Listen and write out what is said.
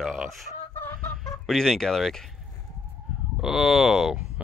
Off. What do you think, Alaric? Oh,